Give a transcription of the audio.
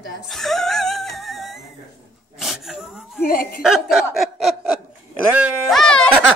Nick, look up. Hello. Hi.